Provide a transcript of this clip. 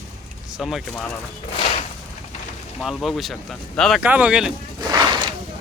समक आहे मालाला. माल बघू शकता. दादा, का बघेल?